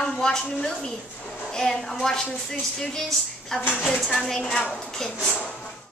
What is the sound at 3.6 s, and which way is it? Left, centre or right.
Speech, left.